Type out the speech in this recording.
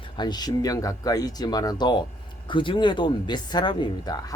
한 10명 가까이 있지만은도 그 중에도 몇 사람입니다.